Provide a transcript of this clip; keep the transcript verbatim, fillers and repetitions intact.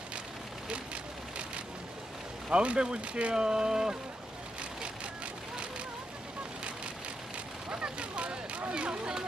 가운데 보실게요.